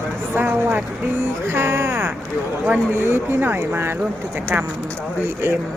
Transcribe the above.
สวัสดีค่ะ วันนี้พี่หน่อยมาร่วมกิจกรรม BM.